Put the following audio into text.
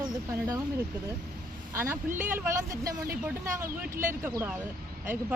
கனடாவும் இருக்குது. ஆனால் பிள்ளைகள் வளர்ந்துட்டு மண்டி போட்டு நாங்கள் வீட்டில் இருக்கக்கூடாது. அதுக்கு.